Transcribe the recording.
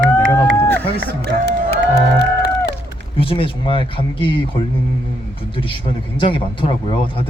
내려가 보도록 하겠습니다. 요즘에 정말 감기 걸리는 분들이 주변에 굉장히 많더라고요. 다들.